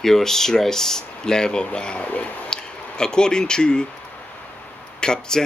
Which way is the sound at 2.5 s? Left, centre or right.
Centre.